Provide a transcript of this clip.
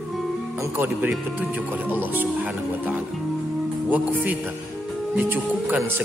Engkau diberi petunjuk oleh Allah Subhanahu wa taala. Wa kufita, dicukupkan.